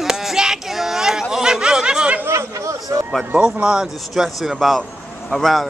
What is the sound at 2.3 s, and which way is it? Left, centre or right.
Chatter, right.